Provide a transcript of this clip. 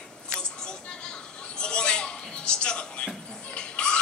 小骨、ちっちゃな骨。